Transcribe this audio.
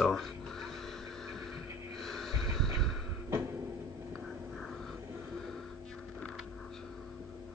So.